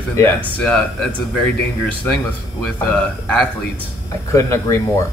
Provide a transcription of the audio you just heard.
And that's a very dangerous thing with athletes. I couldn't agree more.